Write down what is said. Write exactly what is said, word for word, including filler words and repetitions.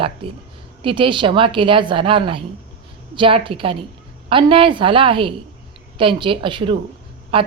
लागतील. तिथे क्षमा केल्या जाणार नाही. ज्या ठिकाणी अन्याय झाला आहे त्यांचे अश्रू.